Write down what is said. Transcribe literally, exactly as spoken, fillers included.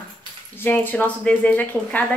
Gente, nosso desejo é que em cada